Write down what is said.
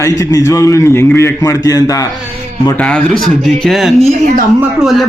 ಆಯ್ತಿತ್ತು ನಿಜವಾಗ್ಲೂ ನೀ ಹೆಂಗ್ ರಿಯಾಕ್ಟ್ ಮಾಡ್ತೀಯ ಅಂತ. ಬಟ್ ಆದ್ರೂ ಸದ್ಯಕ್ಕೆ ನೀನ್ ನಮ್ಮ ಮಕ್ಳು ಒಳ್ಳೆ.